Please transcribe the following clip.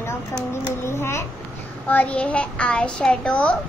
कंघी मिली है। और ये है आई शेडो।